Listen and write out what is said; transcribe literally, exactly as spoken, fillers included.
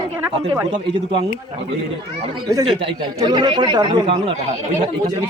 হাতের প্রথম এই যে দুটো আঙুল, এই যে- এইটা, এইটা, এইটা। আঙুল, হ্যাঁ, এইখান থেকে।